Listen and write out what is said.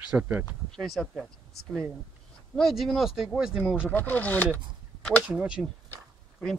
65. 65 склеен. Ну и 90-е гвозди мы уже попробовали. Очень-очень, в принципе,